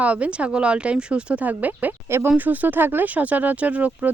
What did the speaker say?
খাওয়াবেন, ছাগল all time সুস্থ থাকবে এবং সুস্থ থাকলে সচরাচর রোগ।